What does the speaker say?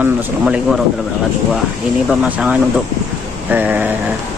Assalamualaikum warahmatullahi wabarakatuh. Wah, ini pemasangan untuk